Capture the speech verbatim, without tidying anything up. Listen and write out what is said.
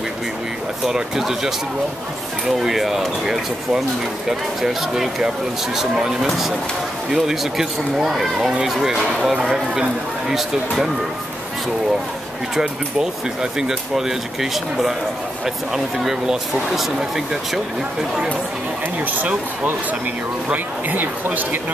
We, we, we I thought our kids adjusted well. You know, we, uh, we had some fun. We got the chance to go to the Capitol and see some monuments. And, you know, these are kids from Hawaii, a long ways away. A lot of them haven't been east of Denver. So uh, we tried to do both. I think that's part of the education, but I, I, I don't think we ever lost focus, and I think that showed. We played pretty hard. And you're so close. I mean, you're right. You're close to getting